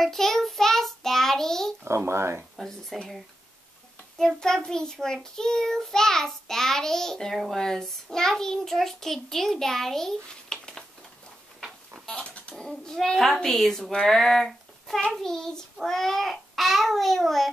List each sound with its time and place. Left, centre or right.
0.0 s child singing: centre
1.9 s a child's voice: right
2.9 s child singing: centre
4.6 s child singing: centre
12.2 s a sound: left
12.5 s child singing: centre